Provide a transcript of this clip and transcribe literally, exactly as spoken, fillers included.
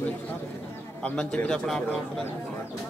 अब मंच फिर अपना अपना।